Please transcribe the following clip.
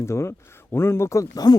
오늘 뭐 너무.